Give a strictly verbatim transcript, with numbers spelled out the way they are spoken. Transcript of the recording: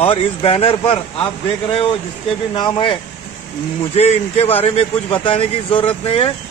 और इस बैनर पर आप देख रहे हो जिसके भी नाम है, मुझे इनके बारे में कुछ बताने की जरूरत नहीं है।